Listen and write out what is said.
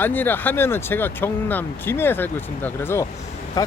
아니라 하면은 제가 경남 김해에 살고 있습니다. 그래서.